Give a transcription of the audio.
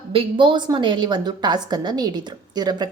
Big boss ಮನೆಯಲ್ಲಿ ಒಂದು task ಅನ್ನು ನೀಡಿದ್ರು. ಇದರ.